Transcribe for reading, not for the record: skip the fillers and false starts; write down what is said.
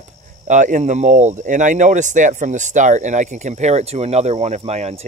In the mold, and I noticed that from the start, and I can compare it to another one of my Ontario.